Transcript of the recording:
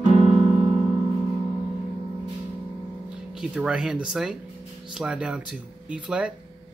Keep the right hand the same. Slide down to E flat.